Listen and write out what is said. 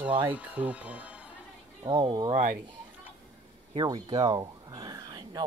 Sly Cooper. Alrighty. Here we go. I know.